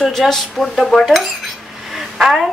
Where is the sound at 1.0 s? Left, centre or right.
Centre.